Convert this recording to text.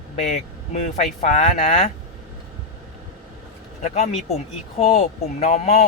เบรกมือไฟฟ้านะ แล้วก็มีปุ่ม Eco ปุ่ม Normal.